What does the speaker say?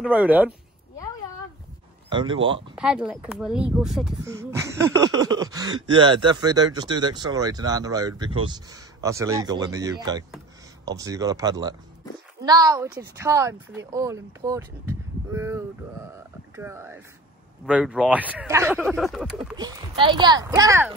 The road, Ed? Yeah, we are. Only what? Pedal it, because we're legal citizens. Yeah, definitely don't just do the accelerating down the road because that's illegal in the UK. Obviously, you've got to pedal it. Now it is time for the all-important road drive. Road ride. There you go. Go!